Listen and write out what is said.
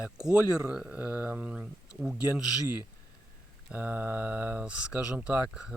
Колір у Гянджі, скажімо так,